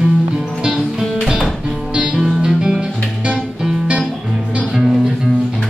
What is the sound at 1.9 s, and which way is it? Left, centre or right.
Music, right.